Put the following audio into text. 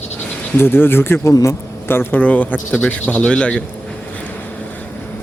যদিও ঝুঁকিপূর্ণ, তারপরেও হাঁটতে বেশ ভালোই লাগে।